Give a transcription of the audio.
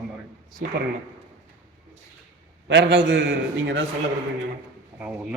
சூப்பருங்கண்ணா. வேறு ஏதாவது நீங்கள் ஏதாவது சொல்ல விரும்புறீங்கண்ணா? நான் ஒன்றும்.